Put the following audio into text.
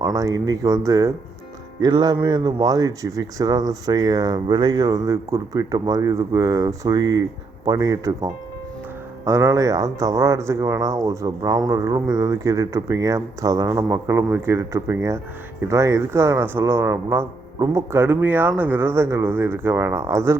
ஆனால் இன்றைக்கி வந்து எல்லாமே வந்து மாறிடுச்சு. ஃபிக்ஸடாக வந்து விலைகள் வந்து குறிப்பிட்ட மாதிரி இதுக்கு சொல்லி பண்ணிக்கிட்டு இருக்கோம். அதனால் யாரும் தவறாக எடுத்துக்க வேணாம். ஒரு சில பிராமணர்களும் இது வந்து கேட்டுட்ருப்பீங்க, சாதாரண மக்களும் இது கேட்டுட்ருப்பீங்க. இதெல்லாம் எதுக்காக நான் சொல்ல வரேன் அப்படின்னா, ரொம்ப கடுமையான விரதங்கள் வந்து இருக்க வேணாம். அதற்கு.